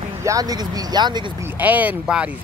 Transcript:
Y'all niggas be adding bodies,